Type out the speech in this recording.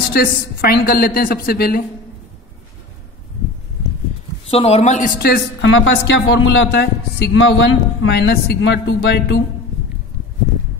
Stress find कर लेते हैं सबसे पहले। So normal stress हमारे पास क्या फॉर्मूला होता है, sigma 1 minus sigma 2 by 2।